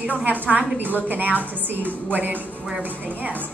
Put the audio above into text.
You don't have time to be looking out to see where everything is.